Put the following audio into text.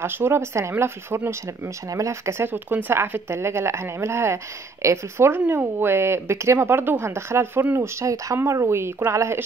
عاشوره، بس هنعملها في الفرن، مش هنعملها في كاسات وتكون ساقعه في التلاجة، لا هنعملها في الفرن وبكريمه برضو، وهندخلها الفرن وشها يتحمر ويكون عليها.